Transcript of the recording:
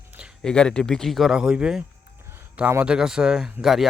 এই গাড়িটি বিক্রি করা হইবে। তো আমাদের কাছে গাড়ি।